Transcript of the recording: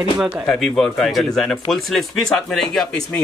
Heavy work आएगा, designer full sleeves भी साथ में रहेगी। आप इसमें।